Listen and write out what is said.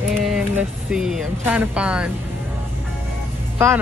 And let's see, I'm trying to find